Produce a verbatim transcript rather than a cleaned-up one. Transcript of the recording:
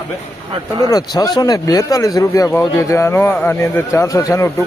તો મિત્રો, છસો ને બેતાલીસ રૂપિયા ભાવ થયો છે આનો. આની અંદર ચારસો છન્નું.